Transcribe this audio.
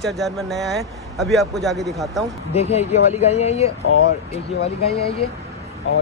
चार जानवर नए आए हैं, अभी आपको जाके दिखाता हूँ। देखें, एक ये वाली गाय आई है और एक ये वाली गाय आई है और।